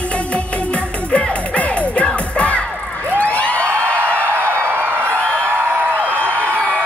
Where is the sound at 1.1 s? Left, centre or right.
Left.